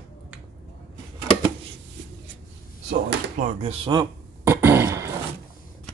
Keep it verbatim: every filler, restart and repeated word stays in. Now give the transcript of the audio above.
So let's plug this up.